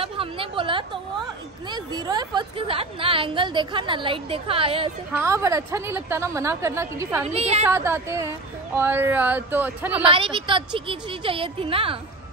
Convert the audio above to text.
जब हमने बोला तो वो इतने जीरो एफर्ट्स के साथ, ना एंगल देखा ना लाइट देखा, आया ऐसे। हाँ, पर अच्छा नहीं लगता ना मना करना, क्योंकि फैमिली के साथ आते हैं और तो अच्छा नहीं लगता। हमारी भी तो अच्छी खींचनी चाहिए थी ना।